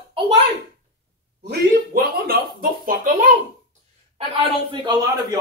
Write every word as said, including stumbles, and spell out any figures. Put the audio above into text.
away. Leave well enough the fuck alone. And I don't think a lot of y'all